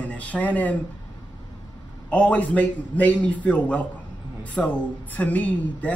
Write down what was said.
And Shannon always made me feel welcome. So to me,